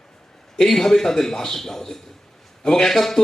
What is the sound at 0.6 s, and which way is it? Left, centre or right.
Speech, centre.